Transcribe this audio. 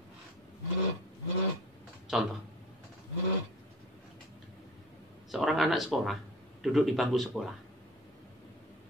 Contoh, seorang anak sekolah duduk di bangku sekolah.